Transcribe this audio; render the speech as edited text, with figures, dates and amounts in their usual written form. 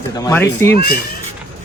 મારી ટીમ છે.